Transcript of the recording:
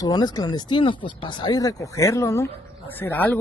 Basurones clandestinos, pues pasar y recogerlo, ¿no? Hacer algo.